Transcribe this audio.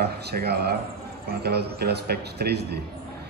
Chegar lá com aquele aspecto 3D.